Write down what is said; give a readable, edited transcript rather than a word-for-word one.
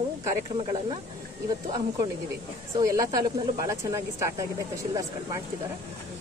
ಕಾರ್ಯಕ್ರಮಗಳನ್ನ ಇವತ್ತು ಹಮ್ಮಿಕೊಂಡಿದ್ದೀವಿ. ಸೊ ಎಲ್ಲ ತಾಲೂಕಿನಲ್ಲೂ ಬಹಳ ಚೆನ್ನಾಗಿ ಸ್ಟಾರ್ಟ್ ಆಗಿದೆ, ತಹಶೀಲ್ದಾರ್ಸ್ಗಳು ಮಾಡ್ತಿದ್ದಾರೆ.